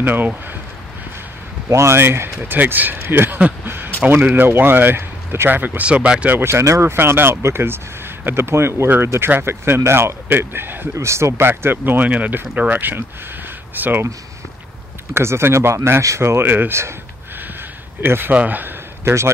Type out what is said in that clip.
Know why it takes, I wanted to know why the traffic was so backed up, which I never found out, because at the point where the traffic thinned out, it was still backed up going in a different direction. So, because the thing about Nashville is, if there's like